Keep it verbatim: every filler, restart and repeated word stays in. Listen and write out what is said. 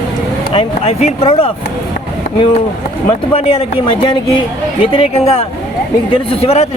I I feel proud of. మేము మత్తు పానీయాలకి, మద్యానికి వ్యతిరేకంగా, మీకు తెలుసు, శివరాత్రి.